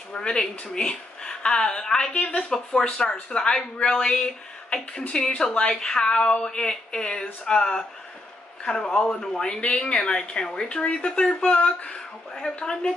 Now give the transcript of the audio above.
Riveting to me. I gave this book 4 stars because I continue to like how it is kind of all unwinding, and I can't wait to read the third book. Hope I have time next.